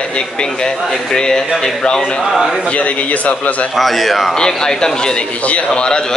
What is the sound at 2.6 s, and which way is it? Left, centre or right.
A man's voice, left.